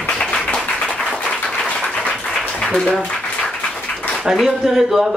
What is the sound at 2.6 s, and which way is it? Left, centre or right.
Speech, centre.